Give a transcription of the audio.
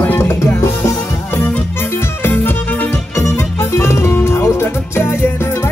Vainilla. La otra noche allá en el